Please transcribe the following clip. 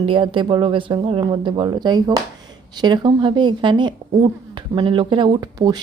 ইন্ডিয়াতে বলো, ওয়েস্ট বেঙ্গলের মধ্যে বলো, যাই হোক, সেরকমভাবে এখানে উট, মানে লোকেরা উট পোষে।